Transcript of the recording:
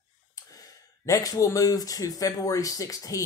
Next, we'll move to February 16th.